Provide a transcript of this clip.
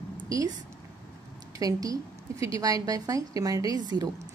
is 20. If you divide by 5, remainder is 0.